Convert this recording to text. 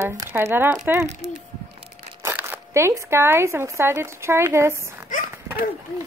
Try that out there. Thanks, guys. I'm excited to try this.